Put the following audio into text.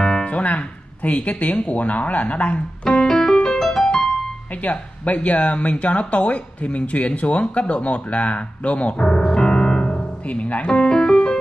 Số 5 thì cái tiếng của nó là nó đanh. Thấy chưa? Bây giờ mình cho nó tối thì mình chuyển xuống cấp độ 1 là đô 1 thì mình đánh.